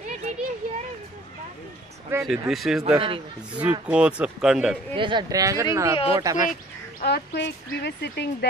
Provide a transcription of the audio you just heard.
Did you hear it? See, this is the zoo codes of conduct. There's a dragon During the earthquake, we were sitting there.